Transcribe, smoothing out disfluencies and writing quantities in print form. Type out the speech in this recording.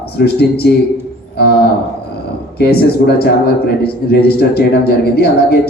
సృష్టించి కేసెస్ కూడా చాలా వరకు రిజిస్టర్ చేయడం జరిగింది. అలాగే.